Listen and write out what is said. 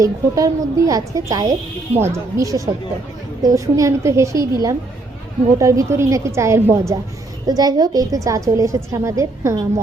ঘোটার মধ্যেই আছে চায়ের মজা, বিশেষত্ব। তো শুনে আমি তো হেসেই দিলাম, ঘোটার ভিতরেই নাকি চায়ের মজা। তো যাই হোক, এই তো চা চলে এসেছে আমাদের।